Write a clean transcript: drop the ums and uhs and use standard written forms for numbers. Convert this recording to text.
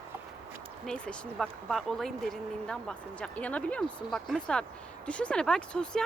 Neyse şimdi bak olayın derinliğinden bahsedeceğim. İnanabiliyor musun? Bak mesela düşünsene, belki sosyal